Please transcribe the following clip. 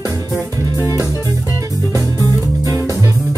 (no speech)